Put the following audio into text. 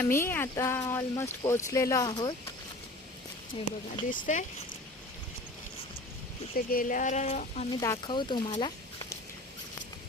आम्ही आता ऑलमोस्ट पोचलेलो आहोत. हे बघा, दिसतंय. तिथे गेल्यावर आम्ही दाखवू तुम्हाला.